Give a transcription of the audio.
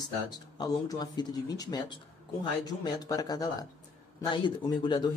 Estados ao longo de uma fita de 20 metros com um raio de 1 metro para cada lado. Na ida, o mergulhador